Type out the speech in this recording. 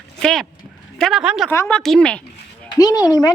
แซ่บ แต่ว่าของเจ้าของบ่กินแหม นี่ นี่ นี่แหม